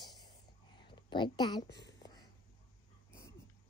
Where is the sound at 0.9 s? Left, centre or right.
Centre.